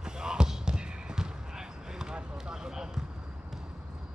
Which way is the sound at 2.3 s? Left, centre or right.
Centre.